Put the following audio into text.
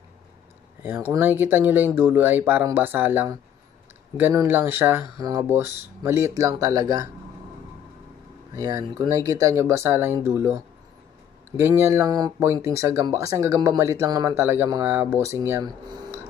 Ayan, kung nakikita nyo lang yung dulo ay parang basa lang. Ganun lang siya mga boss. Maliit lang talaga. Ayan, kung nakikita nyo basa lang yung dulo. Ganyan lang ang pointing sa gamba. Kasi ang gagamba maliit lang naman talaga mga bossing yan.